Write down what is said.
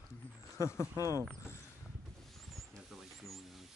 You have to like zoom in.